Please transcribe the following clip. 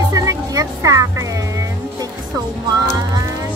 Sa nag-gift sa akin. Thank you so much.